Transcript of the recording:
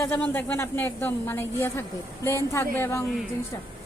যেমন দেখবেন আপনি একদম মানে ইয়ে থাকবে, প্লেন থাকবে এবং জিনিসটা।